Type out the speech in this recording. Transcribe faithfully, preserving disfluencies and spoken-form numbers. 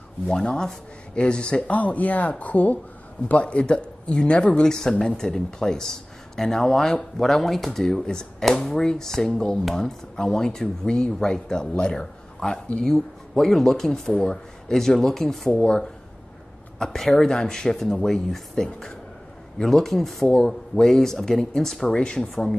One-off is you say, oh yeah, cool, but it, you never really cement it in place. And now I, what I want you to do is every single month, I want you to rewrite that letter. I, you, what you're looking for is you're looking for a paradigm shift in the way you think. You're looking for ways of getting inspiration from